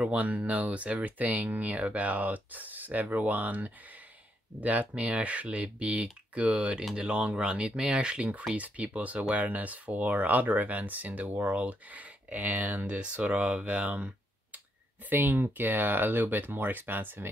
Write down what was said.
Everyone knows everything about everyone. That may actually be good in the long run. It may actually increase people's awareness for other events in the world and sort of think a little bit more expansively.